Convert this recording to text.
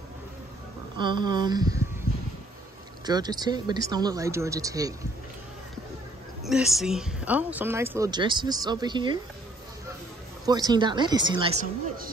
Georgia Tech, but this don't look like Georgia Tech. Let's see. Oh, some nice little dresses over here. $14. That didn't seem like so much.